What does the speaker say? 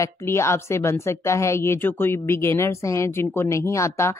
Directly आपसे बन सकता है। ये जो कोई बिगिनर्स हैं जिनको नहीं आता।